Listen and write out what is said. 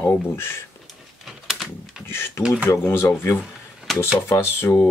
Álbuns de estúdio, alguns ao vivo. Eu só faço.